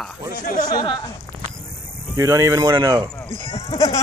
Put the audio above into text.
What is the question? You don't even want to know.